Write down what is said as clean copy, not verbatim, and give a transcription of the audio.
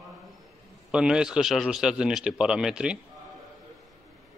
Bănuiesc că își ajustează niște parametri.